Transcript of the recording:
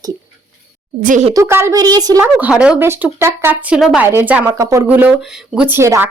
যেহেতু কাল বেরিয়েছিলাম, ঘরেও বেশ টুকটাক কাজ ছিল, বাইরের জামা কাপড়গুলো গুছিয়ে।